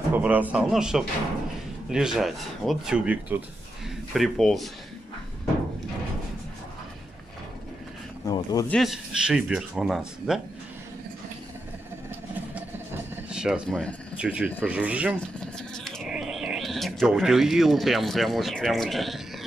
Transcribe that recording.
Побросал, ну, чтоб лежать. Вот тюбик тут приполз. Ну вот здесь шибер у нас, да? Сейчас мы чуть-чуть пожужжим. Прям уж.